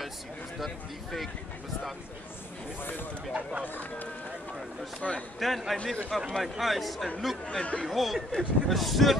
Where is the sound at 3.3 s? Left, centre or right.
Right.